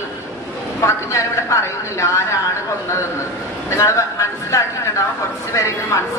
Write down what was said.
ബാക്കി ഞാനിവിടെ പറയുന്നില്ല ആരാണ് കൊന്നതെന്ന്. നിങ്ങൾ മനസ്സിലാക്കിയിട്ടുണ്ടാവും, കുറച്ച് പേരെങ്കിലും.